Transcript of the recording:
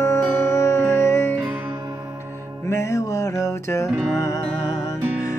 ย แม้ว่าเราจะห่าง